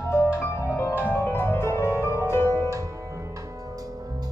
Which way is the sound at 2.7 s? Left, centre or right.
Right.